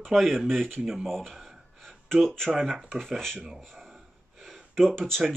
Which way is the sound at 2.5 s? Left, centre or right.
Centre.